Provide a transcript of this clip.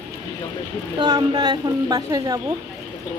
তো আমরা এখন বাসায় যাব।